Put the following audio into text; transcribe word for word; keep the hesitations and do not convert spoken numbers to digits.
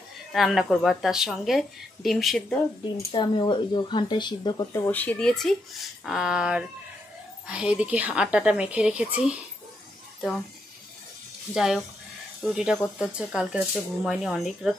রান্না করবো। আর তার সঙ্গে ডিম সিদ্ধ, ডিমটা আমি ওই ওখানটায় সিদ্ধ করতে বসিয়ে দিয়েছি, আর এইদিকে আটাটা মেখে রেখেছি। তো যাই হোক, রুটিটা করতে হচ্ছে। কালকে রাত্রে ঘুম হয়নি, অনেক রাত।